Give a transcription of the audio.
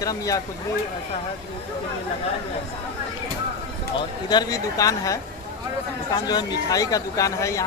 या कुछ भी ऐसा है तो उसके लिए लगाया गया है। और इधर भी दुकान है, दुकान जो है मिठाई का दुकान है। यहाँ।